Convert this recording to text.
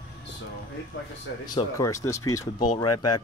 So, like I said, so of course this piece would bolt right back